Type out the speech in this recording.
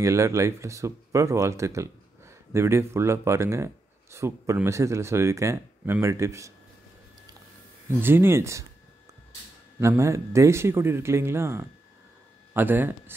எல்லோரும் லைஃப்பில் சூப்பர் வாழ்த்துக்கள். இந்த வீடியோ ஃபுல்லாக பாருங்கள். சூப்பர் மெசேஜில் சொல்லியிருக்கேன். Memory tips genius. நம்ம தேசிய கொடி இருக்கு இல்லைங்களா, அதை.